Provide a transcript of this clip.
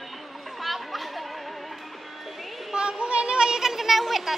Kok aku ngene wae kan kena wit ta.